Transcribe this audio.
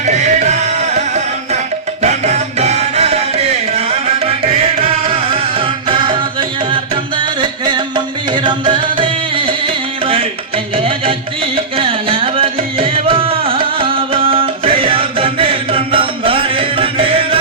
ஆசையார் கந்தருக்கு முன்பிறந்த தேவன் எங்கே கட்சி கணபதியே வாவா. தன்னே நன்னம் தானே நன்னே.